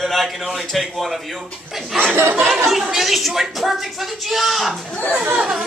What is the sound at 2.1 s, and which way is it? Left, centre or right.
Speech, right.